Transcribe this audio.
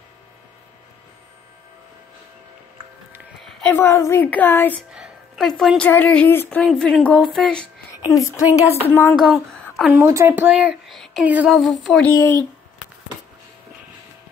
Hey, guys, my friend Tyler, he's playing Feeding Goldfish, and he's playing as the Mongo on multiplayer, and he's level 48.